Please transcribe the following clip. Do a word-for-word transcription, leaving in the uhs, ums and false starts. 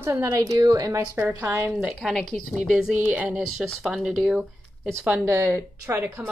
Something that I do in my spare time that kinda keeps me busy, and it's just fun to do. It's fun to try to come